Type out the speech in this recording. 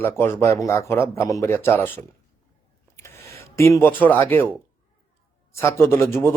কসবা এবং আখড়া, ব্রাহ্মণবাড়িয়া ৪ আসন। ৩ বছর আগেও ছাত্রদলের যুব